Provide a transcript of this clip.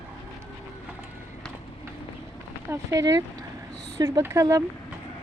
Aferin. Sür bakalım.